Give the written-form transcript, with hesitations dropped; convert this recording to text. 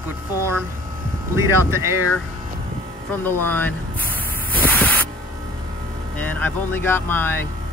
Liquid form, bleed out the air from the line. And I've only got my